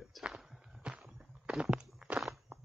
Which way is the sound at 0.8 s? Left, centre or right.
Centre.